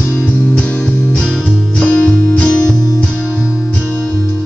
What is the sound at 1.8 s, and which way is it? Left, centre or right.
Music, centre.